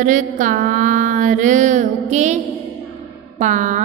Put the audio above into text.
Car, okay. पा।